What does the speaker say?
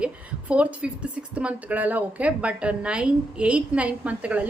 Fourth, fifth, sixth ಮಂತ್ಗಳೆಲ್ಲ okay, but 8th, 9th ಮಂತ್ಗಳಲ್ಲಿ.